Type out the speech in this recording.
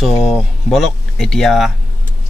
ত' বলক এতিয়া।